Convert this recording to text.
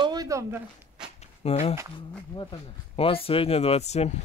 Новый дом, да? Да. Вот она. У вас средняя 27.